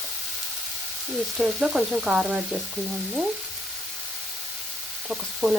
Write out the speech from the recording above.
ఈ స్టేజ్లో కొంచెం కారం యాడ్ చేసుకుందామండి. ఒక స్పూన్.